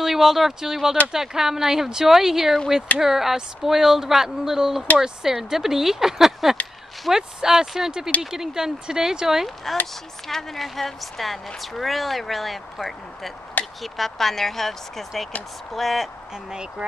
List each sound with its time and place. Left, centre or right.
0.0 s speech: centre
10.2 s a woman's voice: centre
13.6 s a sound: left
13.9 s a woman's voice: centre